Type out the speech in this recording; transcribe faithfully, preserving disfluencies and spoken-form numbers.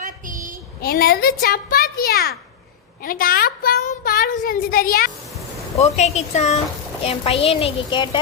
என்னது சப்பாத்தியா? எனக்கு ஆப்பாவும் பாலும் செஞ்சு தரியா? ஓகே கிச்சா, என் பையன் இன்னைக்கு கேட்ட.